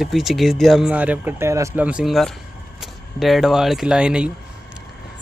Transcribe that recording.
पीछे घिस दिया हमारे आपका टेरा slum singer dead वाड़ की लाइन है।